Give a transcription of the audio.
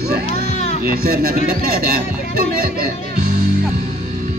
Yes, sir, nothing but net. Tunet.